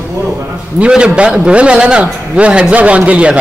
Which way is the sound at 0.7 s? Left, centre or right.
Centre.